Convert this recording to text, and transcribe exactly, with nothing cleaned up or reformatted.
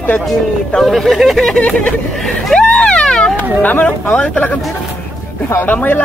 Tequilito. Vámonos, ¿a dónde está la cantina? Vamos a ir a la